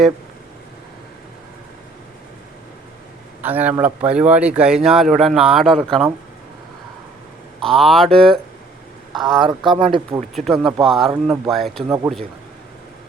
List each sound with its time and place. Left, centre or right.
3.4 s a man's voice: centre
7.6 s speech: centre
9.4 s speech: centre
10.2 s speech: centre
11.1 s a man's voice: centre
11.5 s speech: centre